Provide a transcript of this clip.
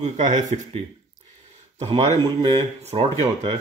का है 60। तो हमारे मुल्क में फ्रॉड क्या होता है?